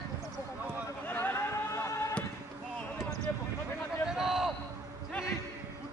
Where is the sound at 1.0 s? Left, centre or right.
Left.